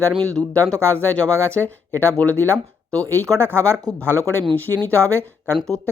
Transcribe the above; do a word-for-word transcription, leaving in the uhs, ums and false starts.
মিল দুর্দান্ত কাজ দেয় জবা গাছে, এটা বলে দিলাম। তো এই কটা খাবার খুব ভালো করে মিশিয়ে নিতে হবে, কারণ প্রত্যেক।